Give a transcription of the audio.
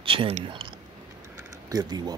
Chin give you a